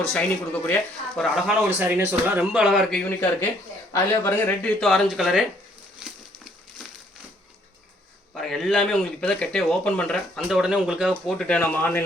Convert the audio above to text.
ஒரு ஷைனிங் கொடுக்கக்கூடிய ஒரு அழகான ஒரு சாரின்னே சொல்லலாம். ரொம்ப அழகாக இருக்குது, யூனிக்காக இருக்குது. அதிலே பாருங்கள், red with orange colour பாருங்க. எல்லாமே உங்களுக்கு இப்போ தான் கெட்டே ஓப்பன் பண்ணுறேன். அந்த உடனே உங்களுக்காக போட்டுட்டேன். நம்ம ஆன்லைன்.